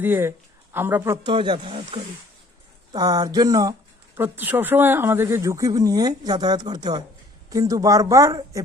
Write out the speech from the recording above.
দিয়ে আমরা প্রত্যহ যাতায়াত করি, তার জন্য সবসময় আমাদেরকে ঝুঁকি নিয়ে যাতায়াত করতে হয়। কিন্তু বারবার।